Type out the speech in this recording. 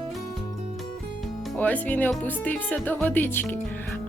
Ось він і опустився до водички.